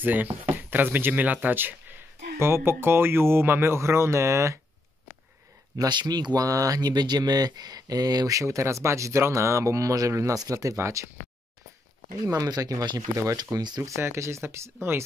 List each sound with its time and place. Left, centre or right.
0.0 s speech: right
2.3 s speech: right
5.8 s speech: right
7.3 s speech: right
12.3 s speech: right
14.0 s speech: right